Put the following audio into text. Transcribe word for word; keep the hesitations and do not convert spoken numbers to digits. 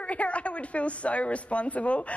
I would feel so responsible.